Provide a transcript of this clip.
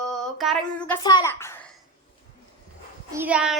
കറങ്ങും കസാല ഇതാണ്.